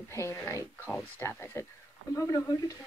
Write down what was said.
Pain, and I called Steph. I said, I'm having a heart attack.